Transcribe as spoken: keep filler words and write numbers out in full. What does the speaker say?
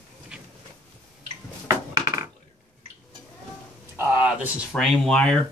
Uh, this is frame wire.